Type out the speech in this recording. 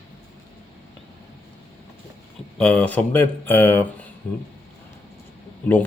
สมเด็จ หลวง